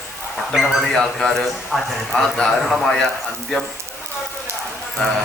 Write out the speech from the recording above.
ഒട്ടനവധി ആൾക്കാർ ആ ദാരുണമായ അന്ത്യം.